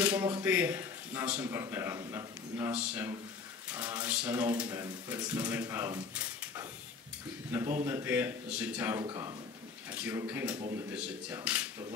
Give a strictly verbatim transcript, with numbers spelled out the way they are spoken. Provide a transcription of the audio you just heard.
Допомогти нашим партнерам, нашим шановним представникам наповнити життя руками, а ті руки наповнити життям. То,